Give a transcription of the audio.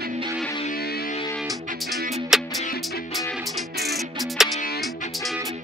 (no speech)